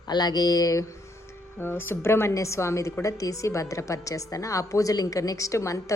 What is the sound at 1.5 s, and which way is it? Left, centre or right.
A woman's voice, left.